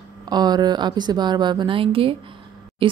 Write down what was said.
और आप इसे बार बार बनाएंगे।